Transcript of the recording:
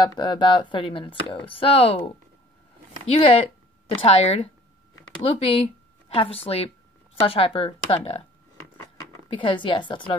Up about 30 minutes ago. So, you get the tired, loopy, half asleep, slash hyper Thundah. Because yes, that's what